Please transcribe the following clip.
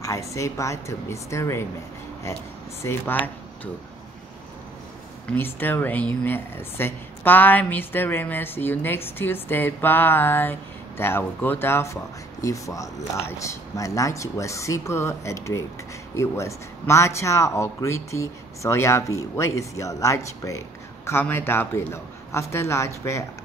I say bye to Mr. Raymond and say bye to Mr. Raymond and say bye, Mr. Raymond, see you next Tuesday, bye. Then I will go down for eat for lunch. My lunch was simple and drink. It was matcha or green tea, soya bean. What is your lunch break? Comment down below. After lunch break,